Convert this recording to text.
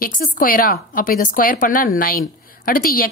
X ஸ்கொயரா? அப்போ இதை square பண்ணால் 9. அடுத்து.